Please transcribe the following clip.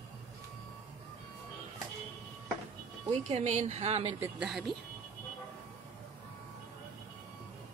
وكمان هعمل بالذهبي.